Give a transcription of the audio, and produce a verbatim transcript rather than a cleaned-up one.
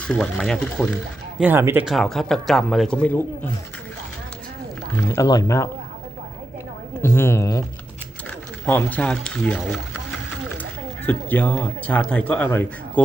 ส่วนไหมอะทุกคน เนี่ยหามีแต่ข่าวฆาตกรรมอะไรก็ไม่รู้อืม อืมอร่อยมาก อือหือ หอมชาเขียว สุดยอด ชาไทยก็อร่อยโก